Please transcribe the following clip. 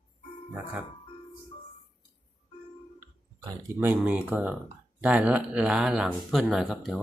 นะครับ ใครที่ไม่มีก็ได้ล้าหลังเพื่อนหน่อยครับแต่